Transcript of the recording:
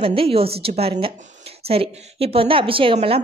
வந்து யோசிச்சு பாருங்கள். சரி, இப்போ வந்து அபிஷேகமெல்லாம்.